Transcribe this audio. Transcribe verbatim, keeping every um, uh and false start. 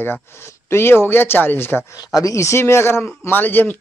तो ये हो गया चार इंच का। अभी इसी में अगर हम मान लीजिए हम।